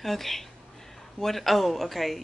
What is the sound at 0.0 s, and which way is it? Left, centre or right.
Speech, centre.